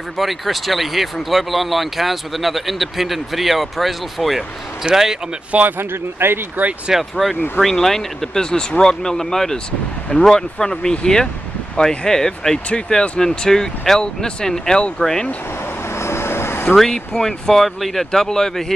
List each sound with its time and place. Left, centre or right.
0.2 s speech: centre
5.5 s speech: right
5.8 s speech: right
6.9 s speech: centre
7.6 s speech: centre
12.6 s speech: left
16.0 s vehicle: left
16.7 s speech: centre